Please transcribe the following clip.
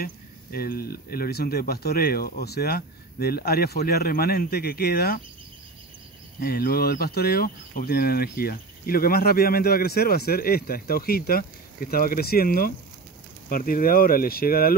El horizonte de pastoreo, o sea, del área foliar remanente que queda luego del pastoreo, obtiene la energía. Y lo que más rápidamente va a crecer va a ser esta hojita que estaba creciendo. A partir de ahora le llega la luz.